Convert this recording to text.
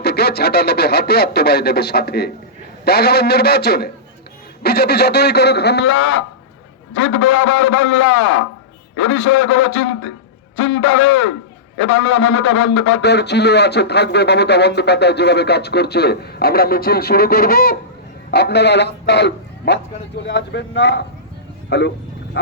থেকে ঝাঁটা নেবে হাতে আর তোমায় নেবে সাথে। আগামী নির্বাচনে বিজেপি যতই করুক হামলা, জিতবে আবার বাংলা। এ বিষয়ে কোনো চিন্তা নেই। এ বাংলা মমতা বন্দ্যোপাধ্যায়ের ছিল, আছে, থাকবে। মমতা বন্দ্যোপাধ্যায় যেভাবে কাজ করছে, আমরা মিছিল শুরু করব। আপনারা রাস্তার মাঝখানে চলে আসবেন না। হ্যালো।